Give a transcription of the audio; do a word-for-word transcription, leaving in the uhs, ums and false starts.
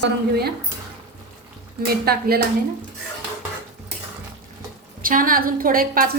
करून घेऊया. मीठ टाकलेलं आहे ना. छान अजून थोडं एक पाच.